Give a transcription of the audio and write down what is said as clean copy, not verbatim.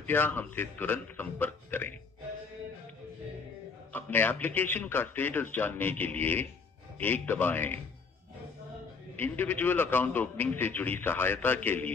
कृपया हमसे तुरंत संपर्क करें। अपने एप्लीकेशन का स्टेटस जानने के लिए 1 दबाएं। Individual account opening से जुड़ी सहायता के लिए।